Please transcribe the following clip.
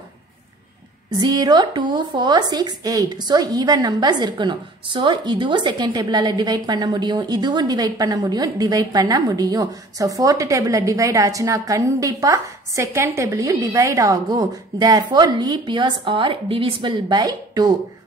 0, 2, 4, 6, 8. So even numbers இருக்கணும். So இதுவும் second டேபிளால divide பண்ண முடியும், இதுவும் டிவைட் பண்ண முடியும், டிவைட் பண்ண முடியும். ஸோ ஃபோர்த் டேபிளில் டிவைட் ஆச்சுன்னா கண்டிப்பாக செகண்ட் டேபிளையும் டிவைட் ஆகும். Therefore leap years are divisible by 2.